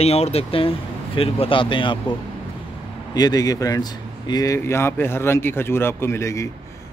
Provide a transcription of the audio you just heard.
कहीं और देखते हैं फिर बताते हैं आपको। ये देखिए फ्रेंड्स, ये यहाँ पे हर रंग की खजूर आपको मिलेगी।